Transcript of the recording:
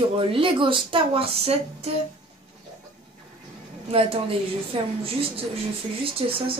Lego Star Wars 7. Mais attendez, je ferme juste, je fais juste ça.